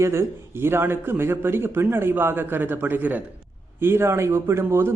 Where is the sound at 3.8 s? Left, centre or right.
Right.